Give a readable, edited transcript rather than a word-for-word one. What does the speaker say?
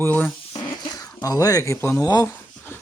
Але, як і планував,